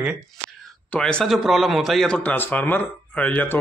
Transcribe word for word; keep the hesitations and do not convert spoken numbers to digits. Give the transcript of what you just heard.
तो ऐसा जो प्रॉब्लम होता है या तो ट्रांसफार्मर या तो।